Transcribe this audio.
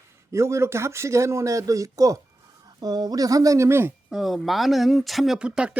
요거 이렇게 합식해 놓은 애도 있고, 우리 선생님이 많은 참여 부탁.